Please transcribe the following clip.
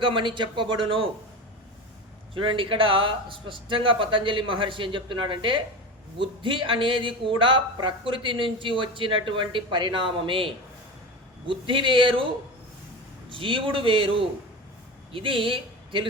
అని చెప్పబడును. చూడండి, ఇక్కడ స్పష్టంగా పతంజలి మహర్షి ఏం చెప్తున్నాడంటే బుద్ధి అనేది కూడా ప్రకృతి నుంచి వచ్చినటువంటి పరిణామమే. బుద్ధి వేరు, జీవుడు వేరు. ఇది తెలుసు.